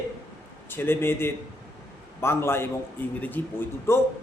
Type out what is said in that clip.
ছেলে মেয়েদের বাংলা এবং ইংরেজি বই দুটো।